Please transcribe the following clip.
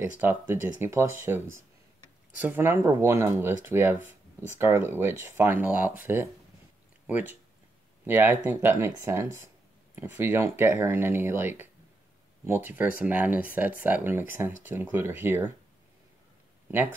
Based off the Disney Plus shows. So for number 1 on the list, we have the Scarlet Witch final outfit, which, yeah, I think that makes sense. If we don't get her in any, like, Multiverse of Madness sets, that would make sense to include her here. Next